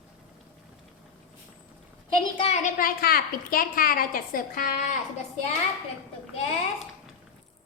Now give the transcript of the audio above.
แค่นี้ก็เรียบร้อยค่ะ ปิดแก๊สค่ะ เราจัดเสิร์ฟค่ะ Sudah siap, kita tutup gas.